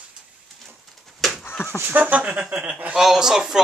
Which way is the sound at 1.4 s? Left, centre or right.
Left.